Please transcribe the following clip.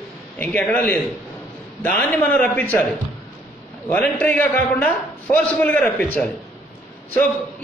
ఇంకెక్కడా లేదు. దాన్ని మనం రప్పించాలి, వాలంటరీగా కాకుండా ఫోర్స్ఫుల్గా రప్పించాలి. సో.